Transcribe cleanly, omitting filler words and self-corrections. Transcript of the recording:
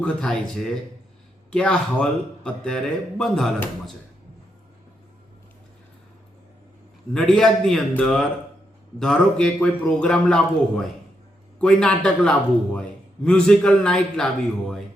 થાય છે કે આ હોલ અત્યારે બંધ હાલતમાં છે. નડિયાદની અંદર ધારો કે કોઈ પ્રોગ્રામ લાવવો હોય, કોઈ નાટક લાવવું હોય, મ્યુઝિકલ નાઇટ લાવવી હોય.